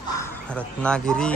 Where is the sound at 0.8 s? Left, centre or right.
Centre.